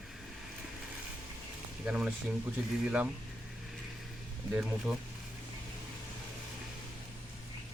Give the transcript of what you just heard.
এখানে আমরা শিম কুচি দিয়ে দিলাম 1.5 মুঠো।